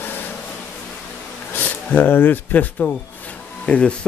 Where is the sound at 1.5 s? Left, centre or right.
Left.